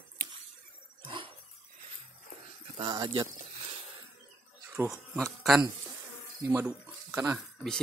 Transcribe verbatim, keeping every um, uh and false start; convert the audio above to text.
Kata Ajat suruh makan ini madu, makan ah, habisin.